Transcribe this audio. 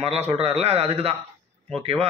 மாதிரிலாம் சொல்கிறாருல, அது அதுக்கு தான். ஓகேவா?